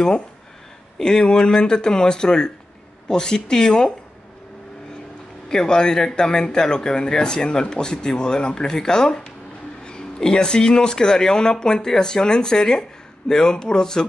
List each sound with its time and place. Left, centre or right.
0.9 s speech: centre
5.5 s speech: centre